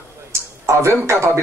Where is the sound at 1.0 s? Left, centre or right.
Right.